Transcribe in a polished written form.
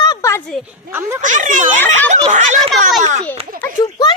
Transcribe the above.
বাজে। আমাদের কথা শোনো, ভালো বাবা। চুপ কর।